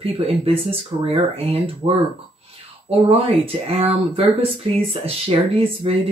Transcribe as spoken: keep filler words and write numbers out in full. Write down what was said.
People in business, career, and work. All right, um, Virgos, please share these videos.